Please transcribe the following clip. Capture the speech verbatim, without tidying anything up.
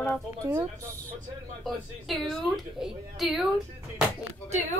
Dudes. Oh, dude. Hey, dude. Hey, dude.